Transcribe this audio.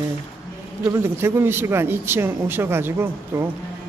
여러분들 그 대구미술관 2층 오셔가지고 또.